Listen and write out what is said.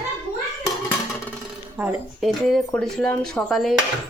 আর এতে করেছিলাম সকালে।